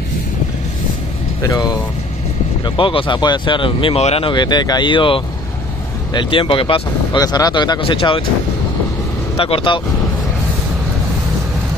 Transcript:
Pero poco, o sea, puede ser el mismo grano que te haya caído el tiempo que pasa. Porque hace rato que está cosechado esto. Está cortado.